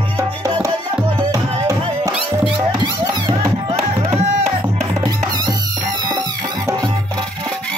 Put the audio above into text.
तिरछी नजरिया बोले हाय हाय हाय।